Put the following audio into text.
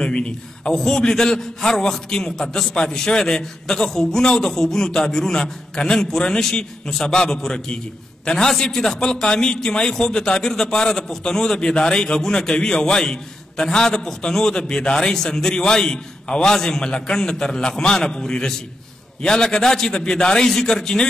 ویني او خوب لیدل هر وخت کې مقدس پاتې شوی دی. دغه خوبونه او د خوبونو تعبیرونه که نن پوره نه شي نو سبا به پوره کیږي. تنها صیب چې د خپل قامي اجتماعي خوب د تعبیر دپاره د پښتنو د بیدارۍ غږونه کوي او وایي، تنها د پښتنو د بیدارۍ سندرې وایي، اواز یې ملکنډ نه تر لغمانه پورې رسي. یا لکه دا چې د بیدارۍ ذکر چې نه.